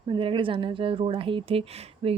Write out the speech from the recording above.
मंदिराकडे जाण्याचा रोड आहे इथे.